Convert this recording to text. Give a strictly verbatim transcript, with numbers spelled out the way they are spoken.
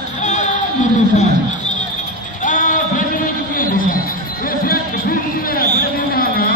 Ah, Ndeysaan, ah, benn.